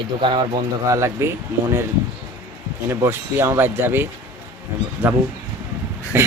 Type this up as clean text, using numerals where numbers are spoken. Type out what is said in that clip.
এই দোকান আমার বন্ধ করা লাগবে, মনের এনে বসবি, আমার বাড়ি যাবি, যাবো।